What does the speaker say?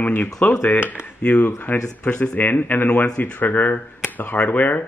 When you close it, you kind of just push this in, and then once you trigger the hardware,